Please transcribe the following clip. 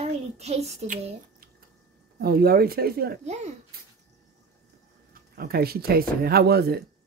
I already tasted it. Oh, you already tasted it? Yeah. Okay, she tasted it. How was it?